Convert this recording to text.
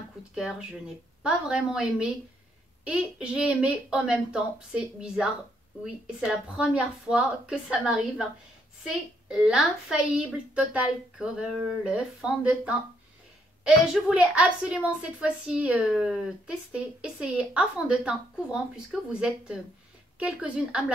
Coup de cœur, je n'ai pas vraiment aimé et j'ai aimé en même temps, c'est bizarre, oui, et c'est la première fois que ça m'arrive. C'est l'infaillible Total Cover, le fond de teint. Et je voulais absolument cette fois-ci tester, essayer un fond de teint couvrant puisque vous êtes quelques-unes à me